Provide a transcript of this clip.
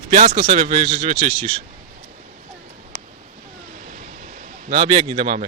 W piasku sobie wyczyścisz. No, biegnij do mamy.